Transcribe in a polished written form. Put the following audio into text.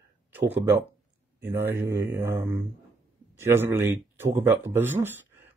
Talk about, you know, she doesn't really talk about the business.